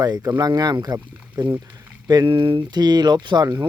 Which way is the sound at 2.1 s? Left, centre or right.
Right.